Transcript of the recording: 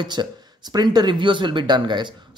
Which sprint reviews will be done, guys.